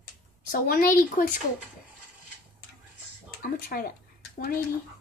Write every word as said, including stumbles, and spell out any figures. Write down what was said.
So one eighty quick scope. I'm gonna try that. one eighty.